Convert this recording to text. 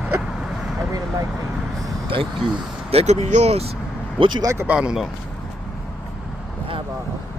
I really like these. Thank you. They could be yours. What you like about them though? The eyeball.